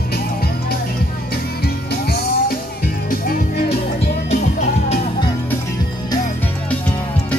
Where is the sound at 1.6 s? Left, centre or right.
Left.